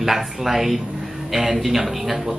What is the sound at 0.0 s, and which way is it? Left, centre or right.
A man's voice, centre.